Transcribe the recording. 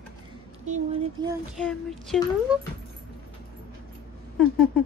You want to be on camera too?